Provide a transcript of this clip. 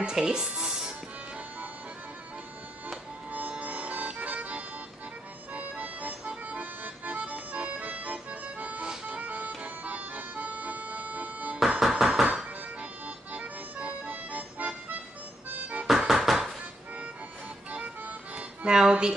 Tastes. Now, the